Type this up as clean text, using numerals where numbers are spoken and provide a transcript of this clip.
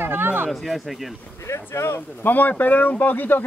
Misma velocidad, Ezequiel. Vamos a esperar un poquito.